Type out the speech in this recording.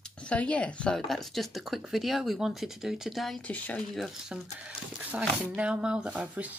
So yeah, so that's just a quick video we wanted to do today to show you of some exciting nail mail that I've received.